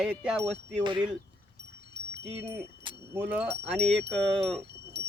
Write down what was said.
त्या वस्तीवरील तीन मुलं आणि एक.